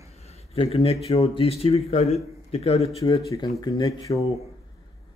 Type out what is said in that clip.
You can connect your DStv decoder to it. You can connect your